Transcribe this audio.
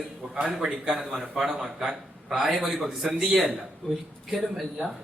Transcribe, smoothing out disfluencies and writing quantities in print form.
ഖുർആൻ പഠിക്കാൻ, അത് മനഃപ്പാഠമാക്കാൻ പ്രായമൊരു പ്രതിസന്ധിയേ അല്ല. ഒരിക്കലും അല്ല.